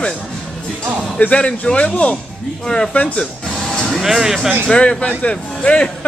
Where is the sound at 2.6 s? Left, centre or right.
Centre.